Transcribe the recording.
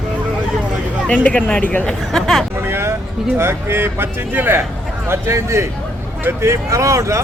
രണ്ട് കണ്ണാടികൾ. ഓക്കെ, പച്ചിഞ്ചി അല്ലേ? പച്ചയിഞ്ചി. അറൗണ്ട്.